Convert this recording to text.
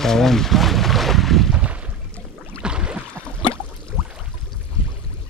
Está bueno.